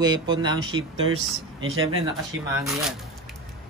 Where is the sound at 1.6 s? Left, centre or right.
Right.